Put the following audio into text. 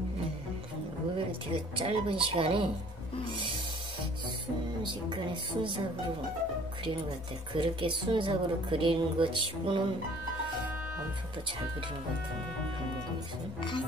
의외로 되게 짧은 시간에 순식간에 순삭으로 그리는 것 같아. 그렇게 순삭으로 그리는 것 치고는 엄청 또 잘 그리는 것 같은데, 그런 거 비해서는.